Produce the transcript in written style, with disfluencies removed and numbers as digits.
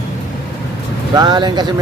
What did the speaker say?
Sa alin kasi.